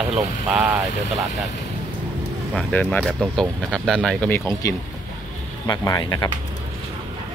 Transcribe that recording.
ถล่มไปเดินตลาดกัน มาเดินมาแบบตรงๆนะครับ ด้านในก็มีของกิน มากมายนะครับ